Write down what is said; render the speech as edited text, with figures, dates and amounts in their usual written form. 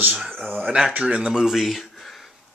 An actor in the movie.